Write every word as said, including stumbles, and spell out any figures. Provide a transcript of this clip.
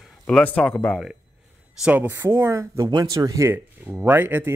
But let's talk about it. So before the winter hit, right at the